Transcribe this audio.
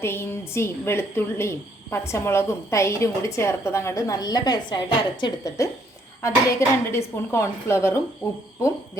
ഇഞ്ചിയും വെളുത്തുള്ളിയും പച്ചമുളകും തൈരും കൂടി ചേർത്തത് അങ്ങോട്ട് നല്ല പേസ്റ്റായിട്ട് അരച്ചെടുത്തിട്ട് അതിലേക്ക് 2 ടീസ്പൂൺ കോൺഫ്ലവറും ഉപ്പും.